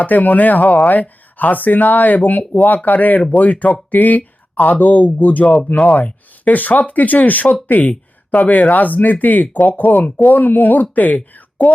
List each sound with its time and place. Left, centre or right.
0.0 s speech: left